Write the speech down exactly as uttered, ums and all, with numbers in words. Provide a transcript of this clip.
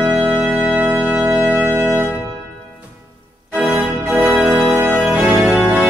(no speech)